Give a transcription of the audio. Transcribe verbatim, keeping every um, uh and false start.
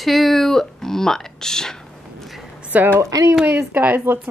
Too much. So anyways, guys, let's